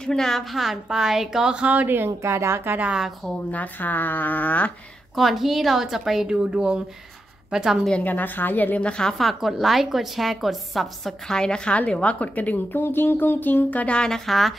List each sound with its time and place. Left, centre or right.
0.0 s a woman's voice: centre
1.7 s a woman's voice: right
2.0 s a woman's voice: right
3.5 s speech: left
5.1 s a woman's voice: centre
6.2 s speech: centre
8.0 s speech: left
8.7 s a woman's voice: left
9.2 s a woman's voice: centre
11.2 s a woman's voice: centre; by 12.5 s left
12.7 s music: left
13.9 s a woman's voice: centre
14.2 s a woman's voice: centre